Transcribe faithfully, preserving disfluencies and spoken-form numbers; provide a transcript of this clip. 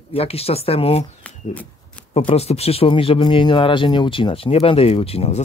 Jakiś czas temu po prostu przyszło mi, żebym jej na razie nie ucinać. Nie będę jej ucinał.